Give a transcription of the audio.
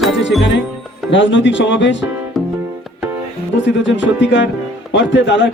আছে সেখানে রাজনৈতিক সমাবেশ উপস্থিত হচ্ছেন সত্যিকার অর্থে দাদার।